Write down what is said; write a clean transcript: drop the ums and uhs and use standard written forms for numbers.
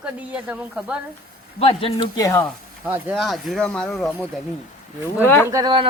કદી યાર તમને ખબર? ભજન નું કે હા. હા, જરા હાજુરા મારો રોમો ધની. એવું ભજન કરવાનો.